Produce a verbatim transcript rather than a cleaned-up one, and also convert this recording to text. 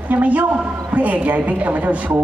อย่ามายุ่ง พระเอกใหญ่บิ๊กกับมันเจ้าชู้